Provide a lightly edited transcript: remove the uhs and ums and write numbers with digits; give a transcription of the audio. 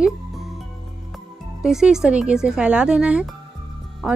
तो इसे इस तरीके से फैला देना है और।